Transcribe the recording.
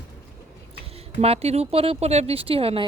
মাটির উপরে উপরে বৃষ্টি হয় না।